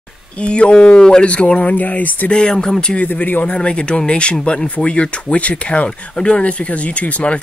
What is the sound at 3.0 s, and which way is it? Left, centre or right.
Speech, left.